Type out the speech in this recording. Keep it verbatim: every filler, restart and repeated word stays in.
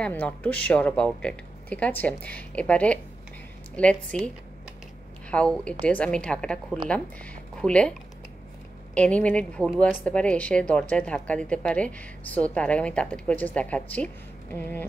I am not too sure about it. ঠিক আছে, এবারে let's see how it is. আমি ঢাকাটা খুললাম, খুলে এনি মিনিট ভুলু আসতে পারে, এসে দরজায় ধাক্কা দিতে পারে। সো তার আগে আমি তাড়াতাড়ি করে জাস্ট দেখাচ্ছি।